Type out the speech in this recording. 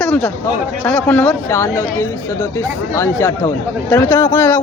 तुमचा सांगा phone number. 9623378058. तर मित्रांनो, कोणाला?